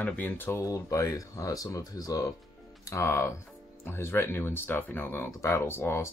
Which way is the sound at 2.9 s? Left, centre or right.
Left.